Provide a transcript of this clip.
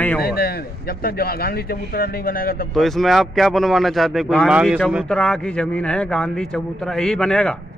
नहीं होगा। नहीं, जब तक गांधी चबूतरा नहीं बनेगा तब। तो इसमें आप क्या बनवाना चाहते हैं? कोई मांग गांधी चबूतरा की जमीन है, गांधी चबूतरा ही बनेगा।